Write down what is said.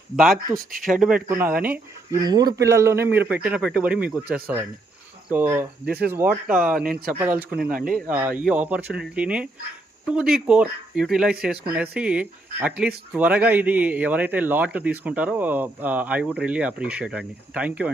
Back to shed పెట్టుకున్నా కానీ ఈ మూడు పిల్లల్లోనే మీరు పెట్టిన పెట్టుబడి మీకు వచ్చేస్తుందండి. So this is what నేను చెప్పదలుచుకునిందండి. ఈ ఆపర్చునిటీని to the core utilise చేసుకునేసి అట్లీస్ట్ త్వరగా ఇది ఎవరైతే లాట్ తీసుకుంటారో I would really appreciate అండి. Thank you.